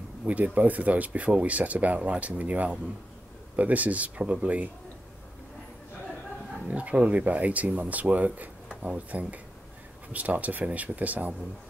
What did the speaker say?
We did both of those before we set about writing the new album. But this is probably about 18 months' work, I would think, from start to finish with this album.